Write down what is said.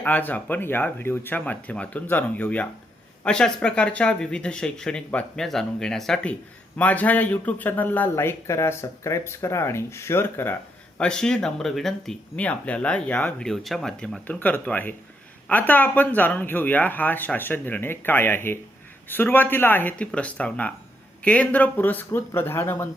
आज आपण या व्हिडिओच्या माध्यमातून जाणून घेऊया. अशाच प्रकारच्या विविध शैक्षणिक बातम्या जाणून घेण्यासाठी माझ्या या यूट्यूब चॅनलला लाईक करा, सबस्क्राईब करा आणि शेअर करा, अशी नम्र विनंती मी आपल्याला या व्हिडिओच्या माध्यमातून करतो आहे. आता आपण जाणून घेऊया हा शासन निर्णय काय आहे. सुरुवातीला आहे ती प्रस्तावना. केंद्र पुरस्कृत प्रधानमंत्री.